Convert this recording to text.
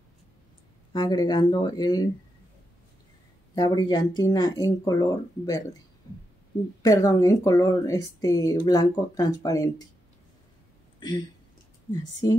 Agregando la brillantina en color verde, perdón, en color blanco transparente. Así.